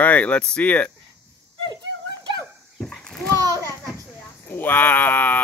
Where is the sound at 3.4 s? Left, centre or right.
Right.